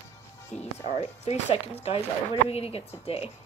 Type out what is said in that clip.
These. Alright, 3 seconds, guys. Alright, what are we gonna get today?